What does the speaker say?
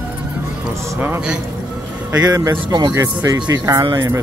Pues sabe. Es que en veces como que sí jala y en veces.